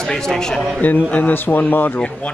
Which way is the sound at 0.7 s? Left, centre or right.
Left.